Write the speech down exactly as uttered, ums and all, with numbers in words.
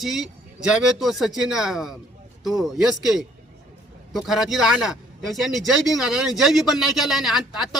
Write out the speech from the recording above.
ज्यावेळी तो सचिन अं, तो एस के तो खरा तिथं आला, त्यावेळेस यांनी जय भीम घातला आणि जय भीम पण नाही केला आणि आत- आता.